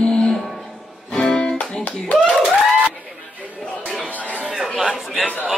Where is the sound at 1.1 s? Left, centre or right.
Centre.